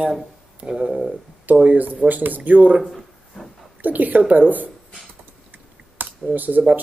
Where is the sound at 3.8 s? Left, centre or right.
Right.